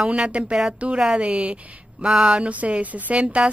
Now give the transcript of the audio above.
Una temperatura de, no sé, 60,